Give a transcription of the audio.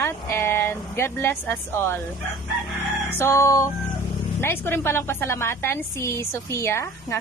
And God bless us all. So, nais ko rin palang pasalamatan si Sofia nga.